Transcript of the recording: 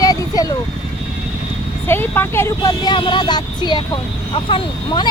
দিছে লোক, সেই পাঁকের উপর দিয়ে আমরা যাচ্ছি এখন। এখন মনে।